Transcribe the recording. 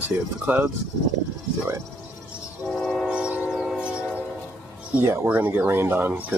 See if the clouds. See, wait. Yeah, we're gonna get rained on.